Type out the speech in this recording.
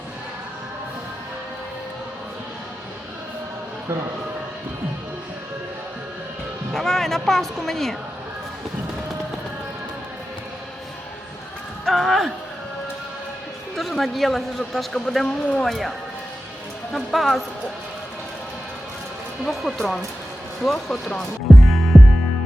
Давай, на Пасху мені. А! Дуже надіялася, що пташка буде моя. На Пасху. Лохотрон. Лохотрон.